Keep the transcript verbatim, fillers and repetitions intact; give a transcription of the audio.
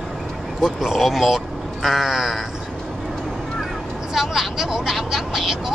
Quốc lộ một A. Sao không làm cái bộ đàm gắn mẹ của.